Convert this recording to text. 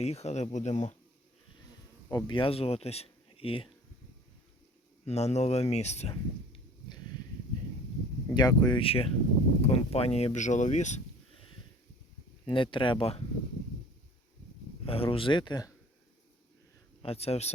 Приїхали, будемо обв'язуватись і на нове місце. Дякуючи компанії Бджоловіз, не треба грузити, а це все.